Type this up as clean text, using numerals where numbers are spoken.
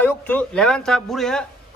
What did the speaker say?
Yoktu. Levent abi buraya.